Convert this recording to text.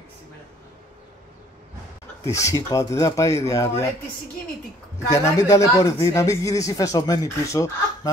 Της είπα ότι δεν θα πάει η Ριάδια. Ωραία, τι συγκινητικό. Για να μην ταλαιπωρηθεί, να μην γυρίσει φεσωμένη πίσω. Να